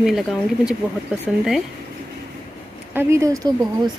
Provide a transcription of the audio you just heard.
मैं लगाऊंगी, मुझे बहुत पसंद है। अभी दोस्तों बहुत।